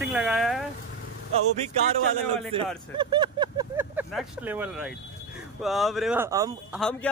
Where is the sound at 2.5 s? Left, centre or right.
Centre.